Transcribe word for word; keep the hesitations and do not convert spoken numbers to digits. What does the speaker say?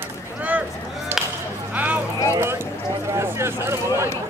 Out. Yes, yes, attaboy.